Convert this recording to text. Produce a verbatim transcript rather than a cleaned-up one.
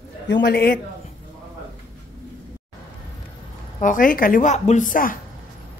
Yung maliit. Okay, kaliwa, bulsa.